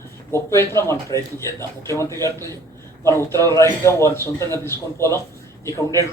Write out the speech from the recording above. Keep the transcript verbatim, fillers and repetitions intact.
గొప్ప ఎత్తున మనం ప్రయత్నం చేద్దాం. ముఖ్యమంత్రి గారితో మనం ఉత్తరాలు రాయిద్దాం, వారిని సొంతంగా తీసుకొని పోదాం. ఇక్కడ ఉండే.